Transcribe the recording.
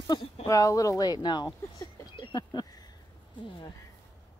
Well, a little late now.